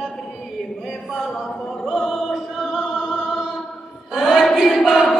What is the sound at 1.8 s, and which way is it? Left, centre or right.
Music, centre.